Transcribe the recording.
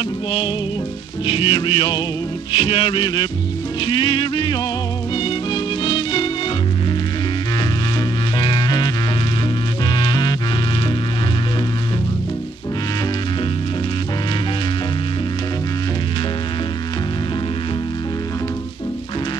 Woe. Cheerio, cherry lips, cheerio.